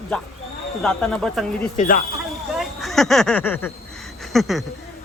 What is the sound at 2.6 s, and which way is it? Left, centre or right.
Speech, centre.